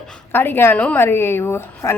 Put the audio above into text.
అడిగాను. మరి.